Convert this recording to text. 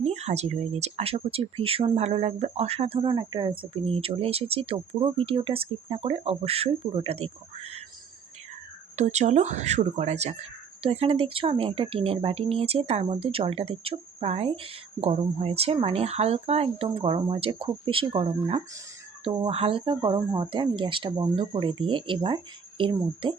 নিয়ে হাজির হয়ে গেছি। আশা করছি ভীষণ ভালো লাগবে। অসাধারণ একটা রেসিপি নিয়ে চলে এসেছি। তো পুরো ভিডিওটা স্কিপ না করে অবশ্যই পুরোটা দেখো। তো চলো শুরু করা যাক। তো এখানে দেখছো আমি একটা টিনের বাটি নিয়েছি, তার মধ্যে জলটা দেখছো প্রায় গরম হয়েছে, মানে হালকা একদম গরম হয়েছে, খুব বেশি গরম না। তো হালকা গরম হওয়াতে আমি গ্যাসটা বন্ধ করে দিয়ে এবার এর মধ্যে